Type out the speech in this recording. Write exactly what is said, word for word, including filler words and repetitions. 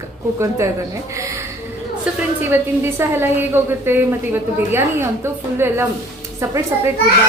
ಕೂಕೊಂತ ಇದ್ದಾನೆ. So friends, ಇವತ್ತಿನ ದಿವಸ ಎಲ್ಲ ಹೇಗೋಗುತ್ತೆ ಮತ್ತು ಇವತ್ತು ಬಿರಿಯಾನಿ ಅಂತೂ ಫುಲ್ಲು ಎಲ್ಲ ಸಪ್ರೇಟ್ ಸಪ್ರೇಟ್.